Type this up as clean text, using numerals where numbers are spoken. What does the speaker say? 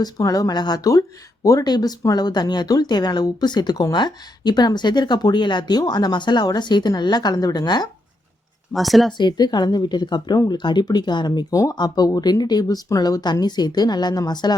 Spoon அளவு மிளகாத்தூள், 1 table spoon அளவு தனியாத்தூள், தேவையான அளவு உப்பு சேர்த்துக்கோங்க. இப்போ நம்ம சேர்த்துருக்க பொடி எல்லாத்தையும் அந்த மசாலாவோட சேர்த்து நல்லா கலந்து விடுங்க. மசாலா சேர்த்து கலந்து விட்டதுக்கப்புறம் உங்களுக்கு அடிப்பிடிக்க ஆரம்பிக்கும். அப்போ ஒரு 2 டேபிள் ஸ்பூன் அளவு தண்ணி சேர்த்து நல்லா அந்த மசாலா.